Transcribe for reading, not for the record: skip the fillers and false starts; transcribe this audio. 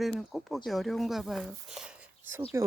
올해는 꽃 보기 어려운가 봐요. 속에.